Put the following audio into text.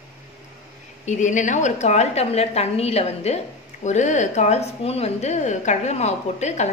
இது என்னென்னா ஒரு 1/4 டம்ளர் தண்ணியில் வந்து ஒரு 1/4 ஸ்பூன் வந்து கடலை மாவு போட்டு கலந்து.